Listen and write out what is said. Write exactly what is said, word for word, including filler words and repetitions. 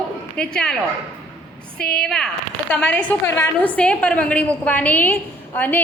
કે ચાલો, સેવા, તો તમારે શું કરવાનું? સે પર બંગડી મૂકવાની અને.